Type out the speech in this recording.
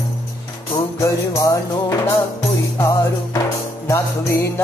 ઉગરવાનો ના કોઈ આરો, નાથ વિના.